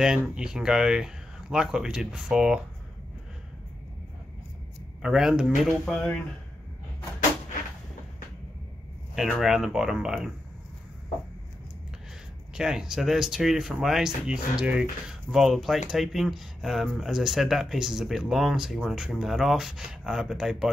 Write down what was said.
Then you can go, like what we did before, around the middle bone and around the bottom bone. Okay, so there's two different ways that you can do volar plate taping. As I said, that piece is a bit long, so you want to trim that off, but they both